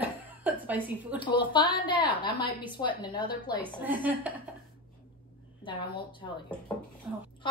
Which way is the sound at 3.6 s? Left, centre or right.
Centre.